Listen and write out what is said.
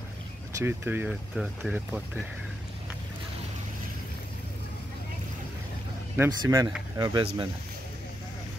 Znači vidite vi te ljepote. Nem si mene, evo bez mene.